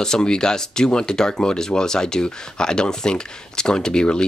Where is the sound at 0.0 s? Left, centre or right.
Centre.